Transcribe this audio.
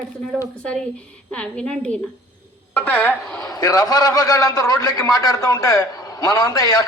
మాట్లాడుతున్నాడు, ఒకసారి వినండి. ఈ రఫా రఫా గాళ్ళంతా రోడ్లెక్కి మాట్లాడుతూ ఉంటే మనమంతా.